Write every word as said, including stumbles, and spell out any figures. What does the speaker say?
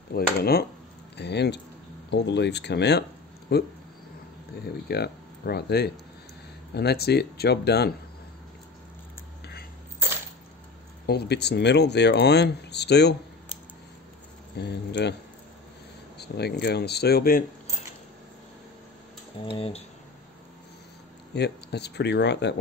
believe it or not, and all the leaves come out. Whoop, there we go, right there. And that's it, job done. All the bits in the middle, they're iron, steel, and uh, so they can go on the steel bin. And yep, that's pretty right, that one.